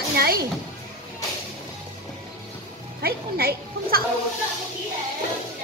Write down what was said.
Nhảy. Thấy không nhảy, không sợ.